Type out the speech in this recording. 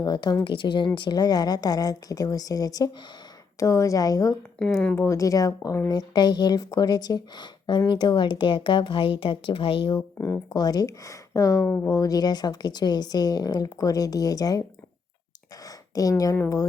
প্রথম কিছুজন ছিল যারা, তারা খেতে বসে গেছে। তো যাই হোক, বৌদিরা অনেকটাই হেল্প করেছে। আমি তো বাড়িতে একা, ভাই থাকে, ভাইও করে। বৌদিরা সব কিছু এসে হেল্প করে দিয়ে যায়। তিনজন।